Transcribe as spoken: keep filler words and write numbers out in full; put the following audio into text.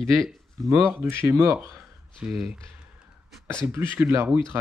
Il est mort de chez mort. C'est c'est plus que de la rouille.